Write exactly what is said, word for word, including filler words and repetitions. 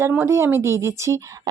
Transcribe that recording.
তার মধ্যেই আমি দিয়ে দিচ্ছি।